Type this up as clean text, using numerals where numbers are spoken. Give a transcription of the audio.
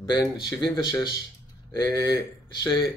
בן 76.